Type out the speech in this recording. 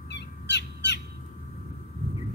(no speech)